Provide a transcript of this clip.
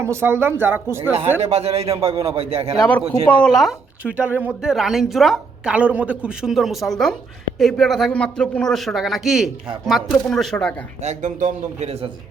মুসালদম যারা খুঁজতেছেন, হাটে বাজারে এই দাম পাইবো না ভাই, দেখেন। এটা আবার খুপাওয়ালা চুইটালের মধ্যে রানিং জোড়া, কালোর মধ্যে খুব সুন্দর মুসালদম। এই পেয়ারটা থাকবে মাত্র 1500 টাকা নাকি? হ্যাঁ, মাত্র 1500 টাকা। একদম দমদম ফ্রেশ আছে।